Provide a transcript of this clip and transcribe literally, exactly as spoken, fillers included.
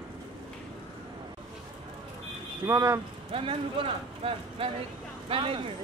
Seema ma'am. Ma'am ma'am रुको ना। Ma'am ma'am एक मैम एक मिनट।